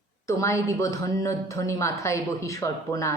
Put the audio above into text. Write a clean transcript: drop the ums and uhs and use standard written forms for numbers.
তোমায় দিব ধন্যধ্বনি মাথায় বহি সর্বনাশ।